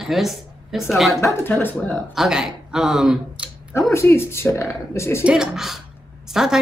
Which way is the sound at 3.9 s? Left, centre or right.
Left.